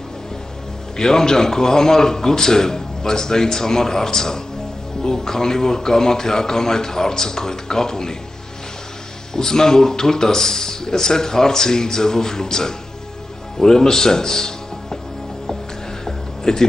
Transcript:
Գեղամ ջան, քո համար գուցե, բայց դա ինձ համար հարց է։ Ու քանի որ կամա թե ակամա այդ հարցը քո հետ կապ ունի, ուզում եմ, որ թույլ տաս, ես այդ հարցը իմ ձևով լուծեմ։ Ուրեմն սենց, էդի։